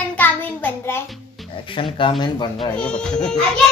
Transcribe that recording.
कामीन बन रहा है। एक्शन कामिन बन रहा है ये बता।